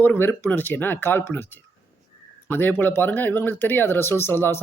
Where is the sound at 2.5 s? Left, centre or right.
Left.